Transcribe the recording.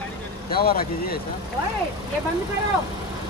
क्या हुआ राखी जी ऐसा? ओए, ये बंद करो।